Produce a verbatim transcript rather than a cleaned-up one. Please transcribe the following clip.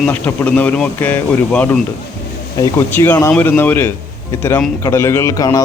നഷ്ടപ്പെടുന്നവരുമൊക്കെ ഒരുപാടുണ്ട്. ഈ കൊച്ചി കാണാൻ വരുന്നവർ ഇത്തരം കടലുകൾ കാണാതെ.